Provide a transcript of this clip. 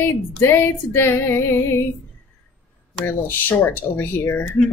Day today. We're a little short over here.